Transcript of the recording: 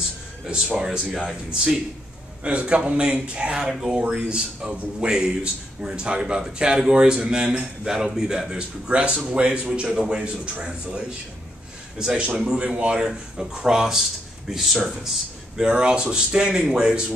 As far as the eye can see. There's a couple main categories of waves. We're going to talk about the categories, and then that'll be that. There's progressive waves, which are the waves of translation. It's actually moving water across the surface. There are also standing waves.